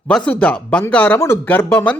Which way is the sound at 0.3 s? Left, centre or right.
Left.